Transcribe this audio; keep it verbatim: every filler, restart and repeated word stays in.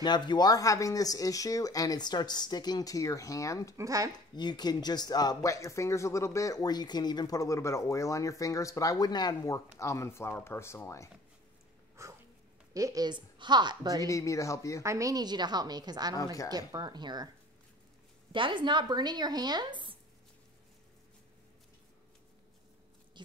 Now, if you are having this issue and it starts sticking to your hand, Okay. you can just uh, wet your fingers a little bit, or you can even put a little bit of oil on your fingers, but I wouldn't add more almond flour personally. It is hot, buddy. Do you need me to help you? I may need you to help me because I don't want to Okay. get burnt here. That is not burning your hands?